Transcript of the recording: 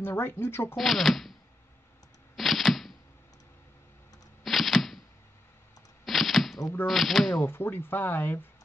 In the right neutral corner. Over to Arguello, 45.